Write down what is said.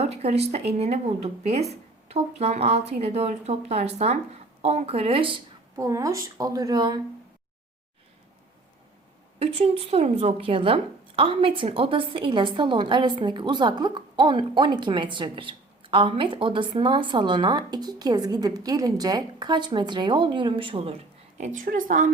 4 karışta enini bulduk biz. Toplam 6 ile 4'ü toplarsam 10 karış bulmuş olurum. Üçüncü sorumuzu okuyalım. Ahmet'in odası ile salon arasındaki uzaklık 10, 12 metredir. Ahmet odasından salona iki kez gidip gelince kaç metre yol yürümüş olur? Evet, şurası.